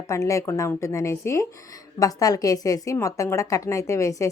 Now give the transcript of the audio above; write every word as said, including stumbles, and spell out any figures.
పని లేకుండా ఉంటుందనేసి బస్తాలకు వేసేసి మొత్తం కూడా కటన్ అయితే వేసేసి.